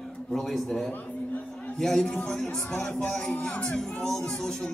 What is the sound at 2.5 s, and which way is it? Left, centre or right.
Speech, centre.